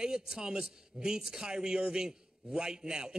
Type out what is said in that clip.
Thomas beats Kyrie Irving right now.